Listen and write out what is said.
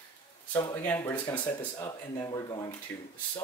So again, we're just going to set this up and then we're going to sew.